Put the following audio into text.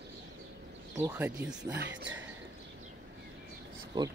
Бог один знает, сколько.